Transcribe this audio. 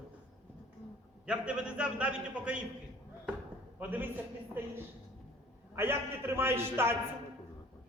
Я б тебе не взяв навіть у покоївки. Подивись, як ти стоїш. А як ти тримаєш тацю?